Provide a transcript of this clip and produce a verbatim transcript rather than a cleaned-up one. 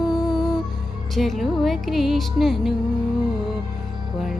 ಚೆಲುವ ಕೃಷ್ಣನು.